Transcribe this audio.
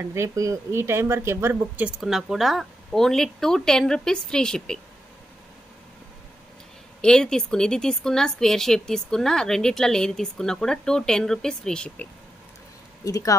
రేపు ఈ టైం వరకు ఎవరు బుక్ చేసుకున్నా కూడా only 210 rupees free shipping. ఏది తీసుకున్నా, ఇది తీసుకున్నా, స్క్వేర్ షేప్ తీసుకున్నా, రెండిట్లలో ఏది తీసుకున్నా కూడా 210 rupees free shipping. ఇది.